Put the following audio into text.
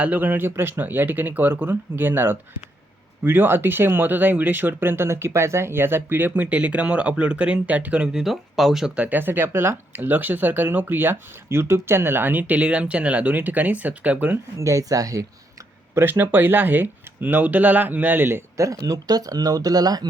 चालू घडामोडीचे प्रश्न या ठिकाणी कव्हर करून घेणार आहोत. व्हिडिओ अतिशय महत्त्वाचा आहे, व्हिडिओ शेवटपर्यंत नक्की पाहायचा आहे. याचा PDF मी टेलिग्रामवर अपलोड करेन, त्या ठिकाणी तुम्ही तो पाहू शकता. त्यासाठी आपल्याला लक्ष सरकारी नोकरी या यूट्यूब चॅनलला आणि टेलिग्राम चॅनलला दोन्ही ठिकाणी सबस्क्राईब करून घ्यायचं आहे. प्रश्न पहिला आहे, नौदलाला मिळालेले, तर नुकतंच नौदलाला.